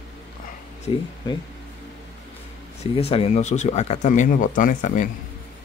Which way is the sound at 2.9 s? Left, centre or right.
Left.